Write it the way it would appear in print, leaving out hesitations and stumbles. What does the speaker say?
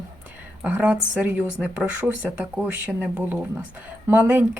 Град серйозний пройшовся, такого ще не було в нас. Маленький.